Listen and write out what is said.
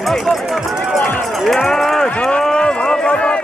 Ja, komm, hopp, hopp, hopp.